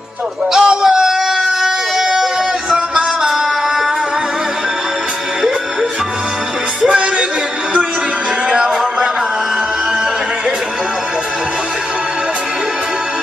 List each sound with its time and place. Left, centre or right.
0.5 s a sound: centre
2.7 s music: centre
6.9 s music: right
8.5 s music: right